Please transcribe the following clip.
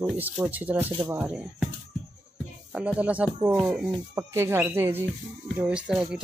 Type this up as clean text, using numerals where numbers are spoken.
तो इसको अच्छी तरह से दबा रहे हैं। अल्लाह ताला सबको पक्के घर दे जी, जो इस तरह की।